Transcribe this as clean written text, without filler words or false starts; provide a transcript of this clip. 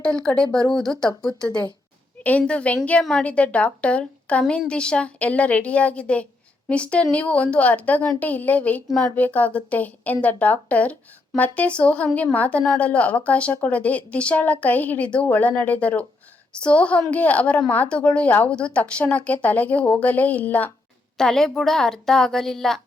ಕಡೆ ಬರುವುದು ತಪ್ಪುತ್ತದೆ. ಎಂದು ವ್ಯಂಗ್ಯ ಮಾಡಿದ doctor, come in Disha, ಎಲ್ಲ ರೆಡಿಯಾಗಿದೆ. ಮಿಸ್ಟರ್ ನೀವು ಒಂದು ಅರ್ಧ ಗಂಟೆ ಇಲ್ಲೇ ವೆಯ್ಟ್ ಮಾಡಬೇಕಾಗುತ್ತೆ ಎಂದ ಡಾಕ್ಟರ್ ಮತ್ತೆ ಸೋಹಂಗೆ ಮಾತನಾಡಲು ಅವಕಾಶ ಕೊಡದೆ ದಿಶಾಳ ಕೈ ಹಿಡಿದು ಒಳ ನಡೆದರು. ಸೋಹಂಗೆ ಅವರ ಮಾತುಗಳು ಯಾವುದೂ ತಕ್ಷಣಕ್ಕೆ ತಲೆಗೆ ಹೋಗಲೇ ಇಲ್ಲ. ತಲೆಬುಡ ಅರ್ಥ ಆಗಲಿಲ್ಲ.